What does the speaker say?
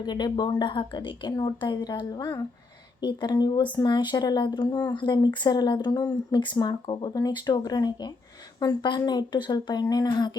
ಆಲೂಗೆಡ್ಡೆ ಬೋಂಡ ಹಾಕೋದಕ್ಕೆ ನೋಡ್ತಾ ಇದ್ದೀರಾ ಅಲ್ವಾ? ಈ ಥರ ನೀವು ಸ್ಮ್ಯಾಶರಲ್ಲಾದ್ರೂ ಅದೇ ಮಿಕ್ಸರಲ್ಲಾದ್ರೂ ಮಿಕ್ಸ್ ಮಾಡ್ಕೋಬೋದು. ನೆಕ್ಸ್ಟ್ ಒಗ್ಗರಣೆಗೆ ಒಂದು ಪ್ಯಾನ್ನ ಇಟ್ಟು ಸ್ವಲ್ಪ ಎಣ್ಣೆನ ಹಾಕಿ.